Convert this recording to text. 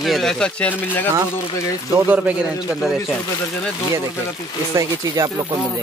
ये ऐसा चैन मिल जाएगा 2-2 रुपए का, 2-2 रुपए की रेंज के अंदर है चैन। ये देखिए इस तरह की चीजें आप लोग को मिल।